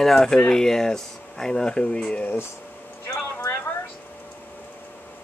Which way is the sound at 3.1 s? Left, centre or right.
Left.